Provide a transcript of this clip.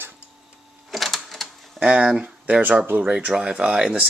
And there's our Blu-ray drive. In the